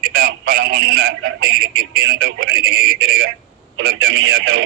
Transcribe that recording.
އެތާ ފަޅަށް ހުންނަ ދެން އެކި ބޭނުންތައް ކުރަނީ. ދެން އޭގެ ތެރޭގަ ކުލަބް ޖަމިއްޔާތައް.